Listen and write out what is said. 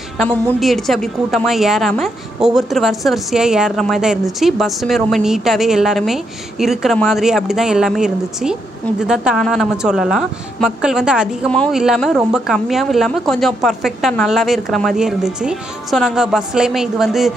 நம்ம முண்டி அடித்து அப்படி கூட்டமாக ஏறாமல் ஒவ்வொருத்தர் வரிசை வரிசையாக ஏறுற மாதிரி தான் இருந்துச்சு. பஸ்ஸுமே ரொம்ப நீட்டாகவே எல்லாருமே இருக்கிற மாதிரி அப்படி தான் எல்லாமே இருந்துச்சு. இதுதான் தானாக நம்ம சொல்லலாம். மக்கள் வந்து அதிகமாகவும் இல்லாமல் ரொம்ப கம்மியாகவும் இல்லாமல் கொஞ்சம் பர்ஃபெக்டாக நல்லாவே இருக்கிற மாதிரியே இருந்துச்சு. ஸோ நாங்கள் பஸ்லேயுமே இது வந்து.